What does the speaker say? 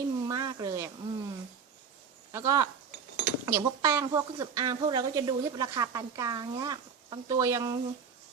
มมากเลยอ่ะ แล้วก็ อย่างพวกแป้งพวกเครื่องสำอางพวกเราก็จะดูที่ราคาปานกลางเนี้ย บางตัวยัง